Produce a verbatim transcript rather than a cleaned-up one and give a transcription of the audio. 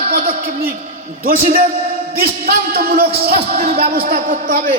পদক্ষেপ নিক, দোষীদের দৃষ্টান্তমূলক শাস্তির ব্যবস্থা করতে হবে।